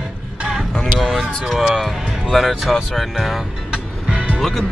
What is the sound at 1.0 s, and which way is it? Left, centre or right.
Speech, centre.